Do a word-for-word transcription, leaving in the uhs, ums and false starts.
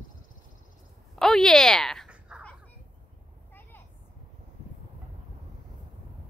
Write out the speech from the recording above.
Oh yeah. Try this.